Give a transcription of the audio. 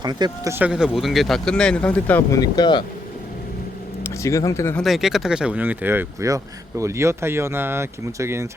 광택부터 시작해서 모든 게 다 끝나 있는 상태다 보니까 지금 상태는 상당히 깨끗하게 잘 운영이 되어 있고요. 그리고 리어 타이어나 기본적인